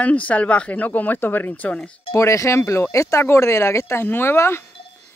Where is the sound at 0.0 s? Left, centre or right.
Left.